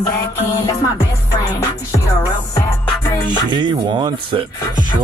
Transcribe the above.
Back in, that's my best friend. She a real fat friend. She wants it for sure.